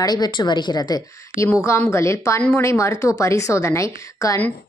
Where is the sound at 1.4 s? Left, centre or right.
Left.